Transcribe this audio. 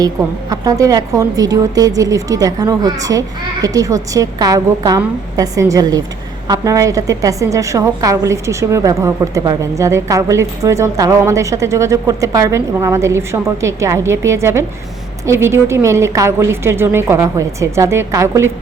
আলাইকুম। আপনাদের এখন ভিডিওতে যে লিফটটি দেখানো হচ্ছে এটি হচ্ছে কার্গো কাম প্যাসেঞ্জার লিফট। আপনারা এটাতে প্যাসেঞ্জার সহ কার্গো লিফট হিসেবেও ব্যবহার করতে পারবেন। যাদের কার্গো লিফট প্রয়োজন তারাও আমাদের সাথে যোগাযোগ করতে পারবেন এবং আমাদের লিফট সম্পর্কে একটি আইডিয়া পেয়ে যাবেন। এই ভিডিওটি মেনলি কার্গো লিফটের জন্যই করা হয়েছে। যাদের কার্গো লিফট